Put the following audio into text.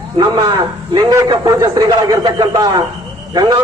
ನಮ್ಮ ಲಿಂಗೈಕ್ಯ ಪೂಜ್ಯ ಶ್ರೀಗಳಾಗಿರ್ತಕ್ಕಂಥ ಗಂಗಾ.